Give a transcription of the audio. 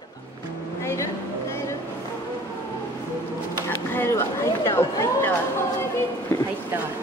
入る？入る？あ、帰るわ。入ったわ。入ったわ。入ったわ。